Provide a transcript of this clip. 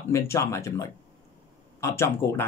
មានចំអាចំណុចអត់ចំគោលដៅ។